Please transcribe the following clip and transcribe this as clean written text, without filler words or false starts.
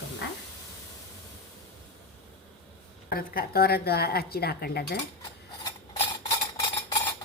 ತೋರದ ಹಚ್ಚಿದ ಹಾಕೊಂಡದ್ದು.